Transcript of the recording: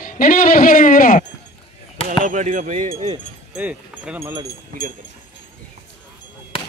நினைவு பரிசு வழங்குகிறார். நல்லா அடிக்கிறா. ஏய் ஏய் நல்லா அடி, வீடியோ எடுக்கிறேன்.